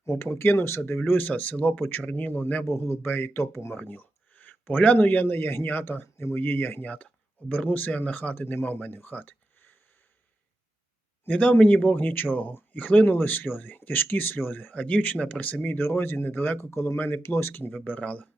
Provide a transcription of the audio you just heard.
Мов прокинувся, дивлюся, село почорніло, небо голубе і то помарніло. Поглянув я на ягнята, не мої ягнята. Обернувся я на хати, нема в мене хати. Не дав мені Бог нічого, і хлинули сльози, тяжкі сльози, а дівчина при самій дорозі недалеко коло мене плоскінь вибирала.